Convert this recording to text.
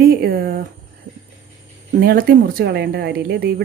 നീളത്തിൽ മുറിച്ച് കളയേണ്ട കാര്യമില്ല. ഇത്.